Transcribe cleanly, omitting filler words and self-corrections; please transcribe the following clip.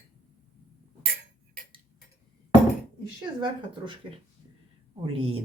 І ще зверху трошки олії.